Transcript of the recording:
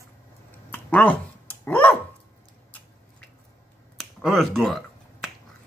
Oh, oh, that's good.